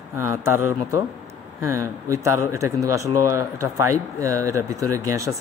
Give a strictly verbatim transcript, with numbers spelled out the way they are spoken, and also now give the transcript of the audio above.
তারের মতো। হ্যাঁ, ওই তার এটা কিন্তু আসলে একটা পাইপ, এটা ভিতরে গ্যাস আছে।